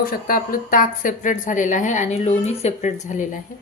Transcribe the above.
पाहू शकता, आपलं ताक सेपरेट झालेलं आहे आणि लोणी सेपरेट झालेलं आहे.